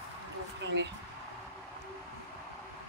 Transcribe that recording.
ดูตรงนี้